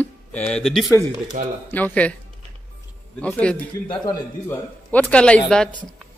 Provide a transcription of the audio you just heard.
The difference is the color. The difference between that one and this one. What color is that?